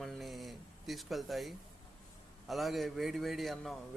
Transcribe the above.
మిమ్మల్ని తీసుకెళ్తాయి. అలాగే వేడి వేడి అన్నం.